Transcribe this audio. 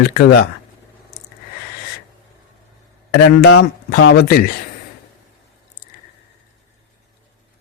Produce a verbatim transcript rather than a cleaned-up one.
നിൽക്കുക. രണ്ടാം ഭാവത്തിൽ.